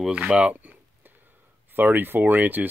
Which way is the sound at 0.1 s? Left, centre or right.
Centre.